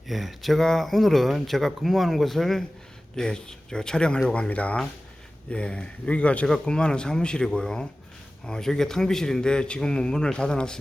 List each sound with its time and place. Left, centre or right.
0.1 s a man's voice: centre